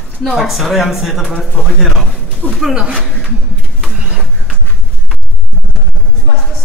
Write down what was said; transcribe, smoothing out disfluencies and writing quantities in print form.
No. Tak sorry, já myslím, že to bude v pohodě, no. Úplná. Už máš to.